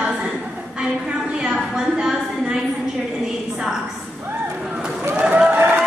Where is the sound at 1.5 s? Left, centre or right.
Centre.